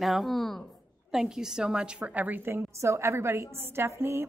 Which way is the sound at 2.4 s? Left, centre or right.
Right.